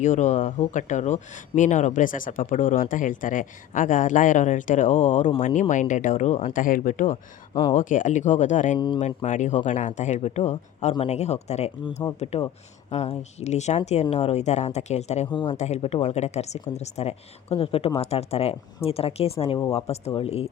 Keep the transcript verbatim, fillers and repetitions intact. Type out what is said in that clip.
ಇವರು ಹೂ ಕಟ್ಟೋರು ಮೀನವ್ರೊಬ್ಬರೇ ಸರ್, ಸ್ವಲ್ಪ ಬಡವರು ಅಂತ ಹೇಳ್ತಾರೆ. ಆಗ ಲಾಯರ್ ಅವ್ರು ಹೇಳ್ತಾರೆ, ಓ ಅವರು ಮನಿ ಮೈಂಡೆಡ್ ಅವರು ಅಂತ ಹೇಳಿಬಿಟ್ಟು, ಓಕೆ ಅಲ್ಲಿಗೆ ಹೋಗೋದು ಅರೇಂಜ್ಮೆಂಟ್ ಮಾಡಿ ಹೋಗೋಣ ಅಂತ ಹೇಳಿಬಿಟ್ಟು ಅವ್ರ ಮನೆಗೆ ಹೋಗ್ತಾರೆ. ಹೋಗಿಬಿಟ್ಟು ಇಲ್ಲಿ ಶಾಂತಿ ಅನ್ನೋರು ಇದ್ದಾರಾ ಅಂತ ಕೇಳ್ತಾರೆ. ಹ್ಞೂ ಅಂತ ಹೇಳಿಬಿಟ್ಟು ಒಳಗಡೆ ಕರೆಸಿ ಕುಂದ್ರಿಸ್ತಾರೆ. ಕುಂದ್ರಿಸ್ಬಿಟ್ಟು ಮಾತಾಡ್ತಾರೆ, ಈ ಥರ ಕೇಸನ್ನ ನೀವು ವಾಪಸ್ ತೊಗೊಳ್ಳಿ.